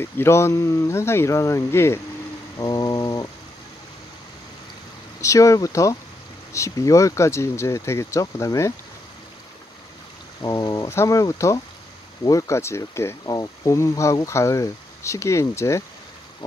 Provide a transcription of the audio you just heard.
이런 현상이 일어나는 게 10월부터 12월까지 이제 되겠죠. 그 다음에 3월부터 5월까지 이렇게 봄하고 가을 시기에 이제